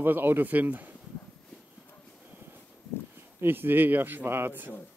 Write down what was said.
Das Auto finden. Ich sehe ja schwarz.